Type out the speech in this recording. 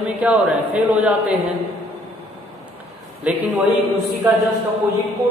में क्या हो रहे हैं, फेल हो जाते हैं। लेकिन वही उसी का जस्ट अपोजिट।